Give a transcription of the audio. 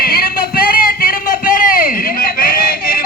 திரும்ப பெறு, திரும்ப பெறு. திரும்ப பெறு.